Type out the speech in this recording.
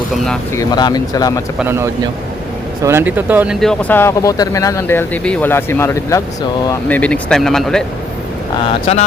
Gutom na. Sige, maraming salamat sa panonood nyo. So nandito ako sa Cubao Terminal ng DLTB. Wala si Marley Vlog. So maybe next time naman ulit. At sana.